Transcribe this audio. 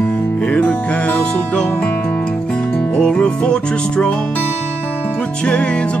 In a castle dark or a fortress strong, with chains.